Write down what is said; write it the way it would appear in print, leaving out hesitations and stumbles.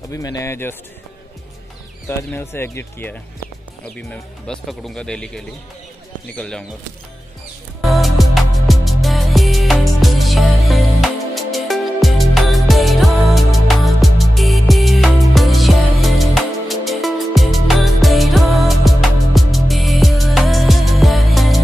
अभी मैंने जस्ट ताजमहल से एग्जिट किया है। अभी मैं बस पकड़ूंगा दिल्ली के लिए, निकल जाऊंगा।